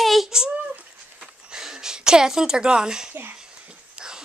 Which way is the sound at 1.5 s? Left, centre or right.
Centre.